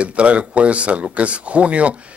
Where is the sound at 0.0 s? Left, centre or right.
Right.